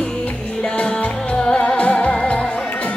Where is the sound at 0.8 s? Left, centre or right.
Left.